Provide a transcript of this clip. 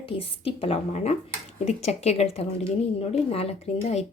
Tasty pulao ಮಾಡೋಣ. ಇದಕ್ಕೆ ಚಕ್ಕೆಗಳು ತೊಗೊಂಡಿದ್ದೀನಿ. ಇಲ್ಲಿ ನೋಡಿ, 4ರಿಂದ 5.